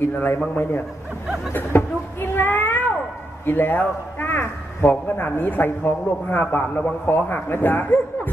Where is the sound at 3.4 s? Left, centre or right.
Left.